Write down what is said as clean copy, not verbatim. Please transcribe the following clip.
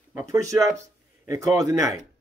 My push-ups, and call it a night.